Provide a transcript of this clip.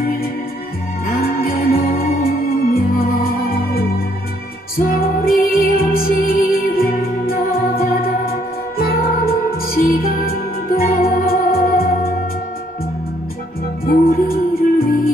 남겨놓으며 소리 없이 흘러가던 많은 시간도 우리를.